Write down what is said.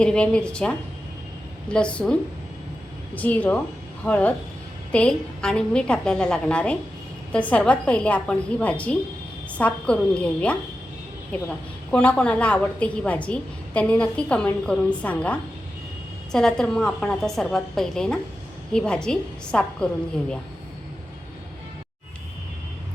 हिरव्या मिरच्या, लसूण, जिरं, हळद, तेल आणि मीठ आपल्याला लागणार आहे. तर सर्वात पहिले आपण ही भाजी साफ करून घेऊया. हे बघा, कोणाकोणाला आवडते ही भाजी त्यांनी नक्की कमेंट करून सांगा. चला तर मग आपण आता सर्वात पहिले ना ही भाजी साफ करून घेऊया.